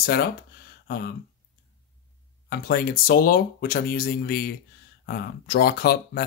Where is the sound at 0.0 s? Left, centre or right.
Left.